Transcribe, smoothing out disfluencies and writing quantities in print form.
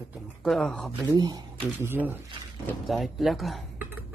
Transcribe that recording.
Het hom klaar gebloei. Kyk hier op daai plekke.